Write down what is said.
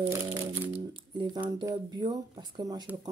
Les vendeurs bio, parce que moi je le